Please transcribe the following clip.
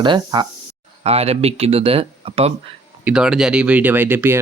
ആരംഭിക്കുന്നത്. അപ്പം ഇതോടെ ഞാൻ ഈ video wind up.